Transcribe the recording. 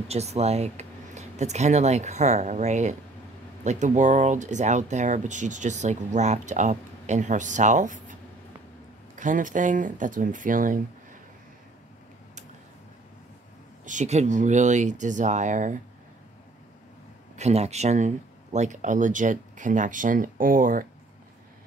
Just like, that's kind of like her, right? Like the world is out there, but she's just like wrapped up in herself kind of thing. That's what I'm feeling. She could really desire connection, like a legit connection, or